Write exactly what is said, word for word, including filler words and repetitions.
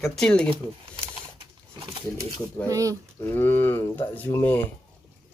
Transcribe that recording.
Kecil lagi, bro. Si kecil ikut baik. Nih. Hmm, tak zoom.